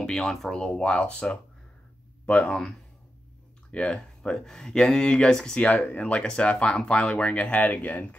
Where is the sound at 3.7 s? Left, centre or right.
Centre.